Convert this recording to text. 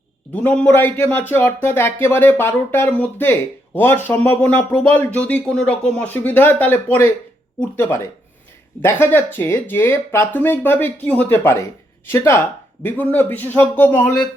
2 নম্বর item আছে, অর্থাৎ একেবারে 12টার মধ্যে হওয়ার সম্ভাবনা প্রবল। যদি কোনো রকম অসুবিধা হয় তাহলে পরে উঠতে পারে। দেখা যাচ্ছে যে প্রাথমিকভাবে কি হতে পারে সেটা বিভিন্ন বিশেষজ্ঞ মহলের।